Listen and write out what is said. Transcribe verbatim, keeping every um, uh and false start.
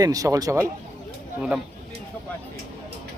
সকাল সকাল কোনো দাম।